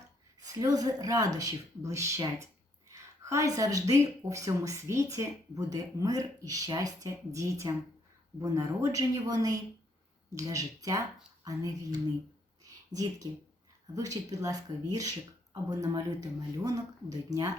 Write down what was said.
Сльози радощів блищать. Хай завжди у всьому світі буде мир і щастя дітям, бо народжені вони для життя, а не війни. Дітки, вивчіть, будь ласка, віршик або намалюйте малюнок до Дня.